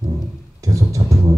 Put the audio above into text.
계속 작품을.